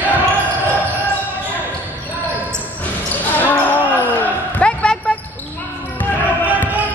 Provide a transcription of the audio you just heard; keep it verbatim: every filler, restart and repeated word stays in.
Oh. Back, back, back.